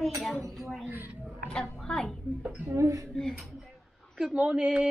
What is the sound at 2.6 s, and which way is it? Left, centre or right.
Speech, right.